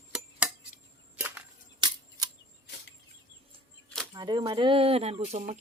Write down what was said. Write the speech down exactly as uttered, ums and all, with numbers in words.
มาเด้อมาเด้อท่านผู้ชมมา